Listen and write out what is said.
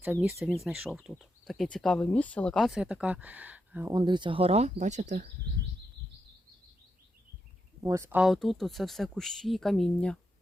Це місце він знайшов тут. Таке цікаве місце, локація така. Он, дивіться, гора, бачите? Ось, а отут це все кущі і каміння.